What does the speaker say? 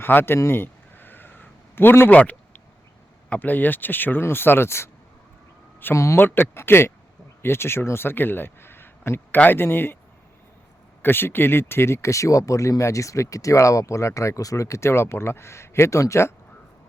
हा त्यांनी पूर्ण प्लॉट आपल्या यशच्या शेड्यूलनुसारच 100% यशच्या शेड्यूलनुसार केलेला आहे. आणि काय त्यांनी कशी केली थेरी, कशी वापरली, मॅजिक स्प्रे किती वेळा वापरला, ट्रायकोसोड किती वेळा वापरला, हे त्यांच्या.